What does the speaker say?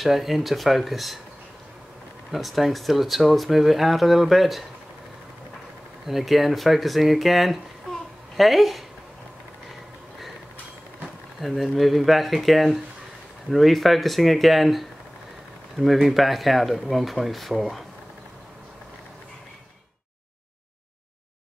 Into focus. Not staying still at all. Let's move it out a little bit. And again, focusing again. Hey! And then moving back again, and refocusing again, and moving back out at 1.4.